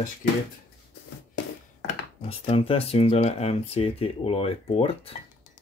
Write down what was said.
Aztán teszünk bele MCT olajport.